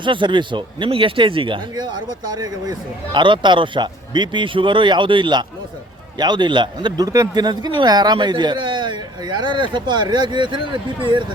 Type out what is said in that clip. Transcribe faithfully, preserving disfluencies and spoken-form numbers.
ವರ್ಷ ಸರ್ವೀಸು. ನಿಮಗೆ ಎಷ್ಟು ಏಜ್ ಈಗ? ನನಗೆ ಅರವತ್ತಾರೇ ವಯಸ್ಸು. ಅರವತ್ತಾರು ವರ್ಷ. B P, sugar ಯಾವುದೂ ಇಲ್ಲ? No sir. ಯಾವುದೂ ಇಲ್ಲ. ಅಂದರೆ ದುಡ್ಕೊಂಡು ತಿನ್ನೋದಕ್ಕೆ ನೀವು ಆರಾಮ ಇದೆಯಾ? ಯಾರು ಸ್ವಲ್ಪ ರೇಗ್ ಬಿ ಪಿ ಏರ್ತದೆ.